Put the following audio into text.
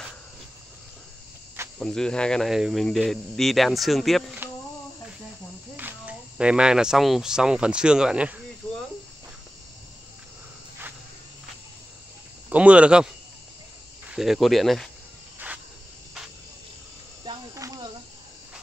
Còn dư hai cái này mình để đi đan xương tiếp. Ngày mai là xong phần xương các bạn nhé. Có mưa được không? Để cột điện này.